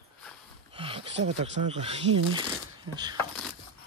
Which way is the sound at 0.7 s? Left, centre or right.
Centre.